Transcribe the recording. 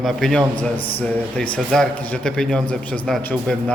Na pieniądze z tej sadzarki, że te pieniądze przeznaczyłbym na